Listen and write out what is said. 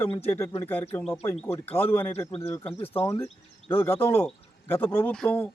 ముంచేటటువంటి కార్యక్రమం తప్ప ఇంకోటి కాదు అనేటటువంటిది కనిపిస్తూ ఉంది. ఈరోజు గత ప్రభుత్వం